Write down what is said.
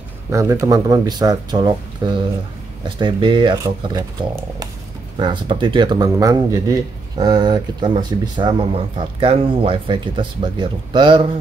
Nanti teman-teman bisa colok ke STB atau ke laptop. Nah, seperti itu ya teman-teman. Jadi kita masih bisa memanfaatkan WiFi kita sebagai router.